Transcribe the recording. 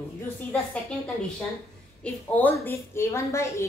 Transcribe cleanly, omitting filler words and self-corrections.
You see the second condition, if all this a1 by